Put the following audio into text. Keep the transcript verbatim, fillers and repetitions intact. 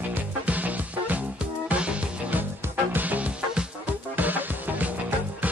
(no speech)